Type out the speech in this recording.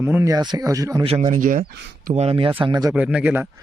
म्हणून या अनुषंगाने जे आहे तुम्हाला मी ह्या सांगण्याचा प्रयत्न केला.